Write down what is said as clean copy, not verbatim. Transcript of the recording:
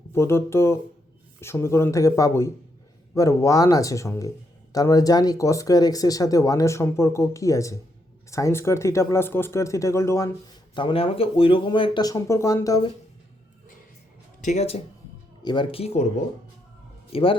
প্রদত্ত সমীকরণ থেকে পাবোই। এবার ওয়ান আছে সঙ্গে, তার মানে জানি কস স্কোয়ার এক্সের সাথে ওয়ানের সম্পর্ক কী আছে? Sine square theta plus cos square theta equal to one. তার মানে আমাকে ওই রকমও একটা সম্পর্ক আনতে হবে, ঠিক আছে? এবার কি করব? এবার।